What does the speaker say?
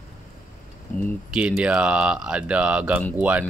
Mungkin dia ada gangguan.